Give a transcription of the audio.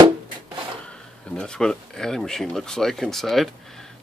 And that's what an adding machine looks like inside.